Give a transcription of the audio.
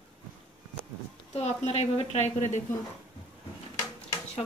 তো আপনারা এইভাবে ট্রাই করে দেখুন।